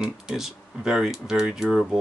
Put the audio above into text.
Is very, very durable.